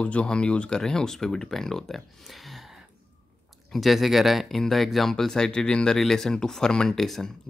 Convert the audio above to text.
जो हम यूज़ कर रहे हैं उस पर भी डिपेंड होता है। जैसे कह रहा है in the example cited in the relation to fermentation.